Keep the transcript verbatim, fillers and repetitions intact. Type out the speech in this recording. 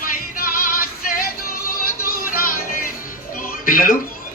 పిల్లలు.